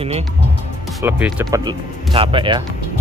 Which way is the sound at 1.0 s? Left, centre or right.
Centre.